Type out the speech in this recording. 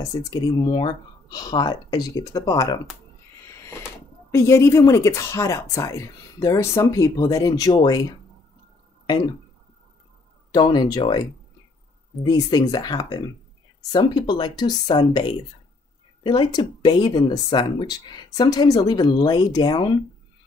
It's getting more hot as you get to the bottom. But yet, even when it gets hot outside, there are some people that enjoy and don't enjoy these things that happen. Some people like to sunbathe. They like to bathe in the sun, which sometimes they'll even lay down.